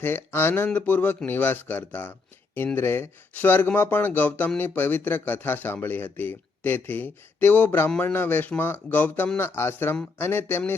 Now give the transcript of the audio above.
આનંદપૂર્વક નિવાસ કરતા. ઇન્દ્રે સ્વર્ગમાં પણ ગૌતમની પવિત્ર કથા સાંભળી હતી. તેથી તેઓ બ્રાહ્મણના વેશમાં ગૌતમના આશ્રમ અને તેમની